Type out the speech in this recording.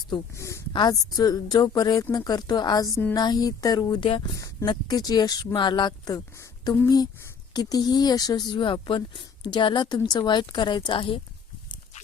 आज जो प्रयत्न करतो, आज नाही तर उद्या नक्कीच यश लागतं. तुम्ही कितीही यशस्वी व्हा, पण ज्याला तुमचं वाईट करायचं आहे.